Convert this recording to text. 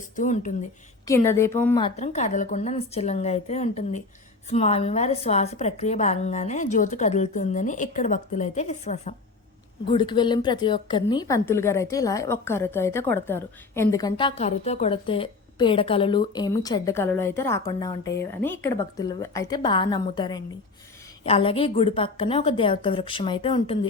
ఉంటుంది. కింద దీపం మాత్రం కదలకుండా నిశ్చలంగా అయితే ఉంటుంది. స్వామివారి శ్వాస ప్రక్రియ భాగంగానే జ్యోతి కదులుతుందని ఇక్కడ భక్తులైతే విశ్వాసం. గుడికి వెళ్ళిన ప్రతి ఒక్కరిని పంతులు గారు అయితే ఇలా ఒక కర్రతో అయితే కొడతారు. ఎందుకంటే ఆ కర్రతో కొడితే పీడ కలలు ఏమి చెడ్డ కలలు అయితే రాకుండా ఉంటాయి అని ఇక్కడ భక్తులు అయితే బాగా నమ్ముతారండి. అలాగే గుడి పక్కనే ఒక దేవత వృక్షం అయితే ఉంటుంది.